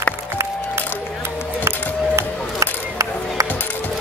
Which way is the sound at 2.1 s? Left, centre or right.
Right.